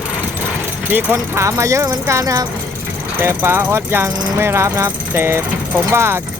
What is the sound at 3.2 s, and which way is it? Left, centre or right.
Speech, right.